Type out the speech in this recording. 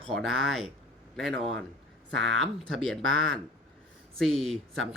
ขอได้แน่นอน 3. ทะเบียนบ้าน 4. สำ